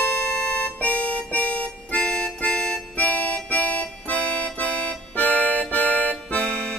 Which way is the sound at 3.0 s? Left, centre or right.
Left.